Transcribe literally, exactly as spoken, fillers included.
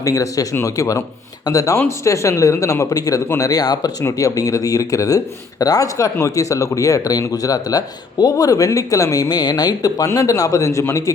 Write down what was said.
அப்படிங்கிற ஸ்டேஷன் நோக்கி வரும். அந்த டவுன் ஸ்டேஷன்லேருந்து நம்ம பிடிக்கிறதுக்கும் நிறைய ஆப்பர்ச்சுனிட்டி அப்படிங்கிறது இருக்கிறது. ராஜ்காட் நோக்கி செல்லக்கூடிய ட்ரெயின் குஜராத்தில் ஒவ்வொரு வெள்ளிக்கிழமையுமே நைட்டு பன்னெண்டு நாற்பத்தஞ்சு மணிக்கு.